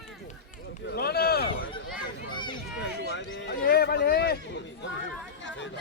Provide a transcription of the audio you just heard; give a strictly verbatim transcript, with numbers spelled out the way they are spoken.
빨리 해, 빨리 해.